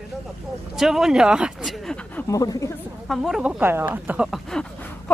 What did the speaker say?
저분요. 모르겠어. 한번 물어볼까요? 또.